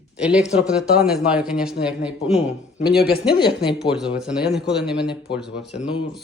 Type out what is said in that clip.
Електроплита, не знаю, звісно, як нею. Ну, мені об'яснили, як нею пользуватися, але я ніколи ними не пользувався. Ну,